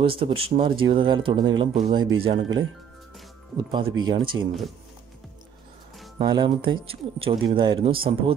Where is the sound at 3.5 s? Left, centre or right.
Centre.